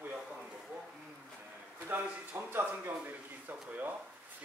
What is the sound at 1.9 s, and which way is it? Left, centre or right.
Speech, right.